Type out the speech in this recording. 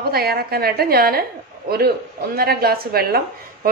തയ്യാറാക്കാനായിട്ട് ഞാൻ ഒരു 1.5 ഗ്ലാസ് വെള്ളം.